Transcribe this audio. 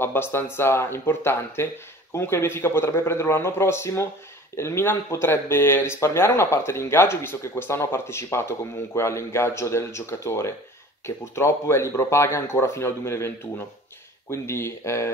Abbastanza importante. Comunque il Benfica potrebbe prenderlo l'anno prossimo. Il Milan potrebbe risparmiare una parte di ingaggio, visto che quest'anno ha partecipato comunque all'ingaggio del giocatore, che purtroppo è libro paga ancora fino al 2021. Quindi